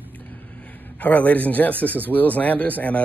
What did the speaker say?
All right, ladies and gents, this is Will Zanders, and